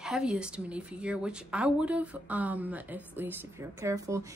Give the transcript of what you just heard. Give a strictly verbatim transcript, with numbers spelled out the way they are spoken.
Heaviest minifigure, which I would have, um, at least if you're careful.